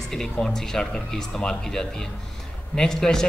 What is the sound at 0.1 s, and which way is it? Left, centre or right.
A man's voice, centre.